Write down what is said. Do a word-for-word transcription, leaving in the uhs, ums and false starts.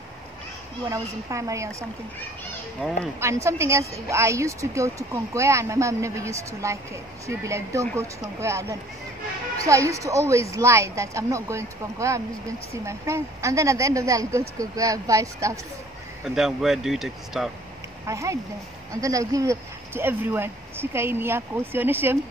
When I was in primary or something. Oh. And something else, I used to go to Kongowea and my mom never used to like it. She would be like, don't go to Kongowea alone. So I used to always lie that I'm not going to Kongowea, I'm just going to see my friend. And then at the end of that, I'll go to Kongowea and buy stuff. And then where do you take the stuff? I hide them. And then I'll give it to everyone. Shika hii ni yako, usionyeshe.